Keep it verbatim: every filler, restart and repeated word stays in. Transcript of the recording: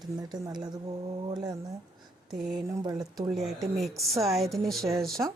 എന്നിട്ട് നല്ലതുപോലെ ഒന്ന് തേനും വെളുത്തുള്ളിയായിട്ട് മിക്സ് ആയതിന് ശേഷം.